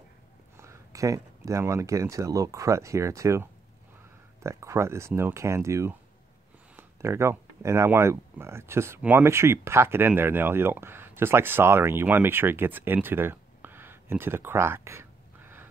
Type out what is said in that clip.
Okay, then I'm going to get into that little crut here too. That crut is no can do. There we go. And I just want to make sure you pack it in there now. You don't, just like soldering, you want to make sure it gets into the crack.